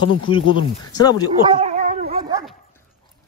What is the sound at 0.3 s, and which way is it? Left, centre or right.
Speech, centre.